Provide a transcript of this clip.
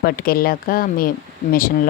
పట్టుకెళ్ళాక మిషన్లో.